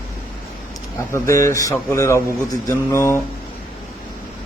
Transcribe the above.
আপনাদের সকলের অবগতির জন্য।